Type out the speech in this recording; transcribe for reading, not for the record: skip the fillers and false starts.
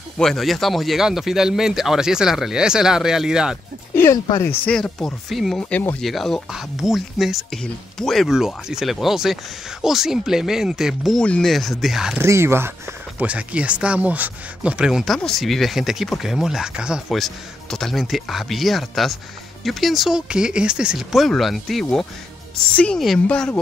Bueno, ya estamos llegando finalmente. Ahora sí, esa es la realidad, esa es la realidad. Y al parecer, por fin hemos llegado a Bulnes, el pueblo, así se le conoce, o simplemente Bulnes de arriba. Pues aquí estamos. Nos preguntamos si vive gente aquí porque vemos las casas pues totalmente abiertas. Yo pienso que este es el pueblo antiguo. Sin embargo,